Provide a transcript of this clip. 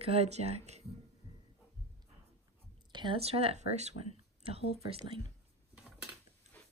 Good, Jack. Okay, let's try that first one. The whole first line.